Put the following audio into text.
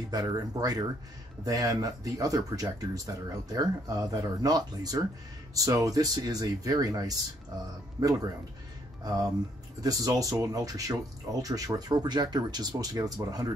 Better and brighter than the other projectors that are out there that are not laser. So this is a very nice middle ground. This is also an ultra short throw projector, which is supposed to get us about 100.